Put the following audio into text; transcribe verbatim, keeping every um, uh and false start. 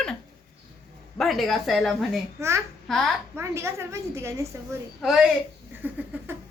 ना. भांडे घासायला म्हणे. हा. हा. भांडी घासायला पाहिजे होती काय नुसतं पोरी? होय.